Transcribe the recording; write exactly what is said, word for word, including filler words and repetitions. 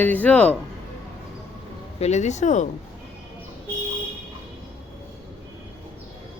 দিছো, ফেলে দিছো।